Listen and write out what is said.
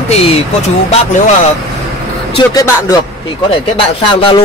Thì cô chú bác nếu mà chưa kết bạn được thì có thể kết bạn sang Zalo.